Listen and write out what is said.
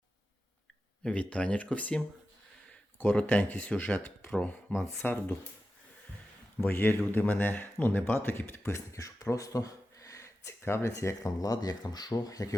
Вітанечко всім. Коротенький сюжет про мансарду. Бо є люди мене, ну не багато такі підписники, що просто цікавляться, як там влада, як там що, як.